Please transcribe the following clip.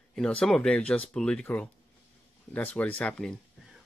You know, some of them is just political. That's what is happening.